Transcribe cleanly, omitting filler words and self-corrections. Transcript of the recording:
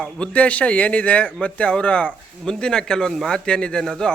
ಉದ್ದೇಶ ಏನಿದೆ ಮತ್ತು ಅವರ ಮುಂದಿನ ಕೆಲವೊಂದು ಮಾತೇನಿದೆ ಅನ್ನೋದು.